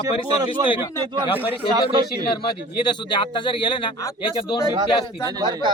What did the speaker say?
परिसर दिसतोय का? या परिसरात सिन्नर मध्ये इथं सुद्धा आता जर गेलं ना, याच्यात दोन बिबटे असतील.